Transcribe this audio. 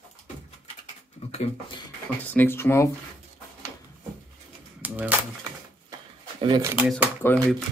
Okay, ich mach das nächste schon mal auf. Entweder kriegen wir jetzt Papagei.